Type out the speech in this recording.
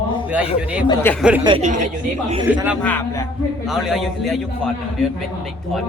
เหลืออยู่นี่ เหลืออยู่นี่ สารภาพแหละ เอาเหลืออยู่ขอดหนึ่ง เดี๋ยวเป็นเด็กถอน